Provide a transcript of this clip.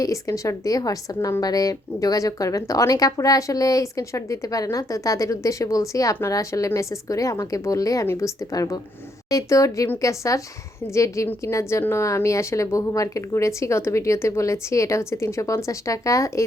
Screenshot দিয়ে WhatsApp নাম্বারে যোগাযোগ করবেন। তো অনেক আপুরা আসলে স্ক্রিনশট দিতে পারে না, তো তাদের উদ্দেশ্যে বলছি আপনারা আসলে মেসেজ করে আমাকে বললে আমি বুঝতে পারবো। এই তো ড্রিম ক্যাচার, যে ড্রিম কেনার জন্য আমি আসলে বহু মার্কেট ঘুরেছি, গত ভিডিওতে বলেছি। এটা হচ্ছে 350 টাকা। এই